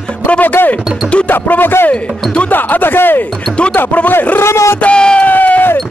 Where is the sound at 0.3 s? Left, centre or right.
Left.